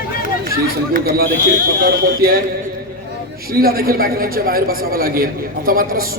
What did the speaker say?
श्री संकुलकरला देखील पकड होतीये. श्रीला देखील बॅकलाईनच्या बाहेर बसावं लागेल. आता मात्र.